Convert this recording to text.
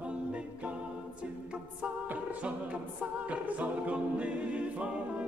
Cazzar, cazzar, cazzar.